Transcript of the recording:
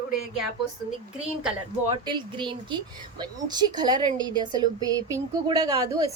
Gap వస్తుంది. Green colour, bottle green కి మంచి కలర్ అండి ఇది. అసలు పింక్ కూడా కాదు.